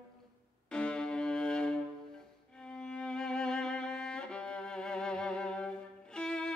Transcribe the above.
(no speech)